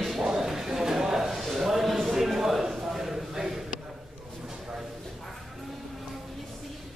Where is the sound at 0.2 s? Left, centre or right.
Centre.